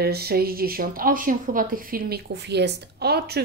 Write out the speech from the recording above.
68 chyba tych filmików jest.